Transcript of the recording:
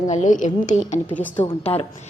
రంగంలో ఎంటీ అని పిలుస్తూ ఉంటారు.